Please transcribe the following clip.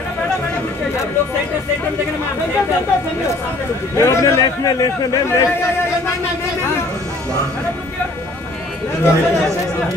Ma'am लोग centre centre में देखना मैम, सेंटर। अपने लेफ्ट में ma'am, left.